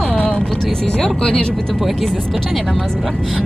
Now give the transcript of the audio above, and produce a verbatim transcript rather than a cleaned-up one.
Bo tu jest jeziorko, nie żeby to było jakieś zaskoczenie na Mazurach.